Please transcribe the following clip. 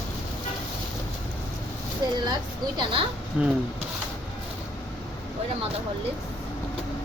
সেরেলাক্স দুইটা না? হুম। ওইটা মাদার হরলিক্স।